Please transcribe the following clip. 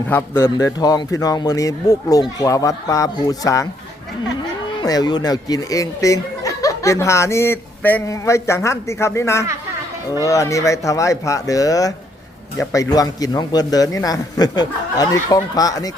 ครับ เดินด้วยท้องพี่น้อง มื้อนี้บุกโรงครัววัดป่าภูช้าง แนวอยู่แนวกินเองติง เป็นผ้านี่แต่งไว้จังหั้นติครับนี่นะ เออ อันนี้ไว้ถวายพระเด้อ อย่าไปลวงกินของเพิ่นเด้อนี่นะ อันนี้ของพระ อันนี้